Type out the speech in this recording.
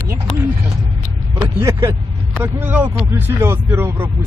Як проїхати? Проехать? Так мигалку включили, вас первым пропустили.